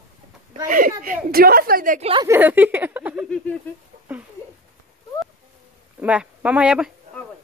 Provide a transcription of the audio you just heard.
Yo soy de clase, dije. Va, vamos allá pues.